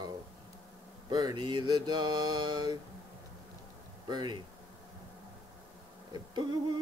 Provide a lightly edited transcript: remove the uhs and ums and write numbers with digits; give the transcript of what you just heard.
Bernie the dog. Bernie.